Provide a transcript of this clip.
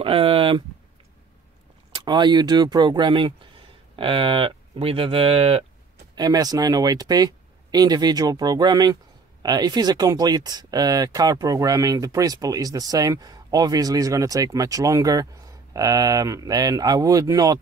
How you do programming with the MS908P, individual programming. If it's a complete car programming, the principle is the same. Obviously, it's going to take much longer, and I would not.